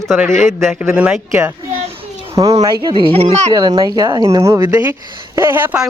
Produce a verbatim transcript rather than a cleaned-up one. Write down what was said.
তোর এই দেখ, এটা নায়িকা। হুম, নায়িকা দেখি, হিন্দি সিরিয়ালের নায়িকা, হিন্দি মুভি দেখি। এ হ্যাঁ।